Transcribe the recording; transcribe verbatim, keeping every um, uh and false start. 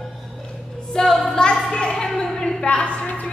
So let's get him moving faster through.